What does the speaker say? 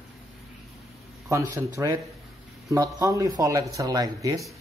Concentrate not only for lecture like this,